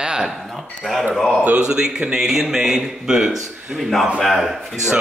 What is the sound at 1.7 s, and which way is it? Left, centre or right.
Speech, centre.